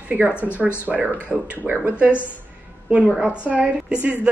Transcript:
Figure out some sort of sweater or coat to wear with this when we're outside. This is the